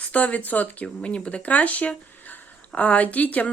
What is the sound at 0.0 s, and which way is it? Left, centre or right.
Speech, left.